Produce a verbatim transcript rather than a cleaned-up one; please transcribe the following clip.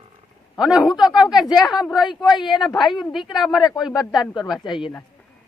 અને હું તો કહું કે જે સાંભળો ઈ કોઈ એના ભાઈ દીકરા મરે કોઈ મતદાન કરવા જાય એના.